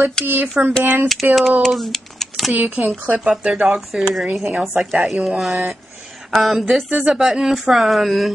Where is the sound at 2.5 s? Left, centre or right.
Right.